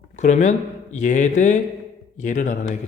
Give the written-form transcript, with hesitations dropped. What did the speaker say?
그러면 얘 대 얘를 알아내겠죠.